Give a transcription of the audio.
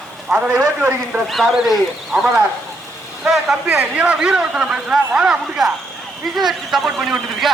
அதனை ஓட்டி வருகின்ற சாரதி அமராஜ். தம்பி, நீ வீரவசனம் பேசுற, வாடா முடுக்க. விஜய் சப்போர்ட் பண்ணி வந்துருக்க.